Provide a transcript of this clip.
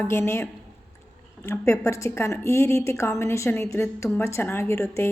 ಹಾಗೆಯೇ pepper chicken ಈ ರೀತಿ ಕಾಂಬಿನೇಷನ್ ಇದ್ದರೆ ತುಂಬ ಚೆನ್ನಾಗಿರುತ್ತೆ.